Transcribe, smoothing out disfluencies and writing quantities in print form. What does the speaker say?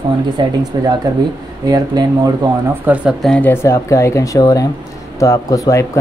Phone की settings पे जाकर भी एयरप्लेन मोड को ऑन ऑफ कर सकते हैं। जैसे आपके आइकन शो हो रहे हैं तो आपको स्वाइप।